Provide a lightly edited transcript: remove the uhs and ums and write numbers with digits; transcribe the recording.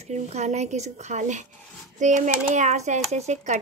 Ice cream खाना है किसी को खा ले। तो ये मैंने यहाँ से ऐसे ऐसे कट।